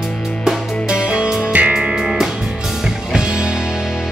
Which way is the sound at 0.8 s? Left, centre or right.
Centre.